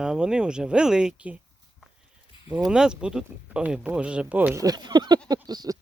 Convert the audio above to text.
Вони вже великі. Бо у нас будуть. Ой, Боже, Боже.